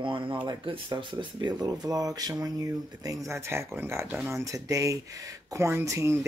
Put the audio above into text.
On and all that good stuff. So this will be a little vlog showing you the things I tackled and got done on today, quarantine.